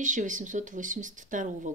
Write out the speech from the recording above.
1882.